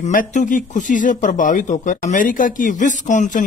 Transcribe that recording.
Matthew की खुशी से प्रभावित होकर अमेरिका की विस्कॉन्सिन।